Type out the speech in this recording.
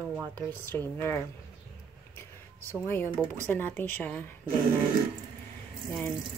Water strainer. So, ngayon, bubuksan natin siya. Ganyan. Yan.